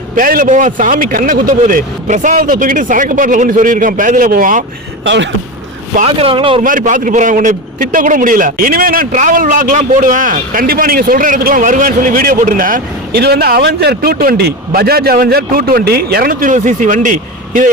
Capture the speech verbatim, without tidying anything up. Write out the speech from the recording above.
பேதியில போவான், சாமி கண்ணை குத்த போகுது. பிரசாதத்தை தூக்கிட்டு சரக்கு பாட்டில் கொண்டு சொல்லியிருக்கான். பேதியில போவான். பாக்குறவங்களாம் ஒரு மாதிரி பார்த்துட்டு போறாங்க, உன்னை திட்ட கூட முடியல. இனிமே நான் டிராவல் விளாக்லாம் போடுவேன், கண்டிப்பா நீங்க சொல்ற இடத்துக்குலாம் வருவேன்னு சொல்லி வீடியோ போட்டிருந்தேன். இது வந்து Avenger two twenty, Bajaj Avenger two twenty, இரநூத்தி இருபது சிசி வண்டி. இதை.